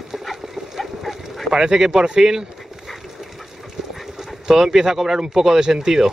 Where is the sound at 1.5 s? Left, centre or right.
Right.